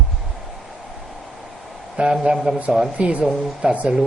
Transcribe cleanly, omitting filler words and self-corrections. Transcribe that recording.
ตามธรรมคำสอนที่ทรงตรัสรู้